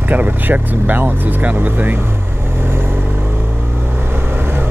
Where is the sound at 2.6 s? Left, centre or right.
Right.